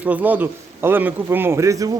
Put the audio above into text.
з ладу, але ми купимо грязьову.